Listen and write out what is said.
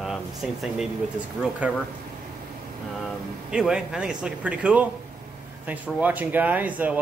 Same thing maybe with this grill cover. Anyway, I think it's looking pretty cool. Thanks for watching, guys.